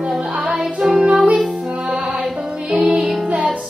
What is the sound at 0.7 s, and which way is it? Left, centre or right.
Music, centre.